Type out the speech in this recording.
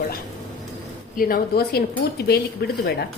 ಇಲ್ಲಿ ನಾವು ದೋಸೆಯನ್ನು ಪೂರ್ತಿ ಬೇಯಲಿಕ್ಕೆ ಬಿಡುದು ಬೇಡ.